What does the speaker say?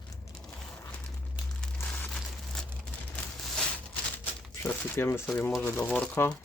Przesypiemy sobie może do worka.